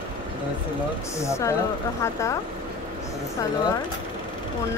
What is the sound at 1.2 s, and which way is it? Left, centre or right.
Speech, centre.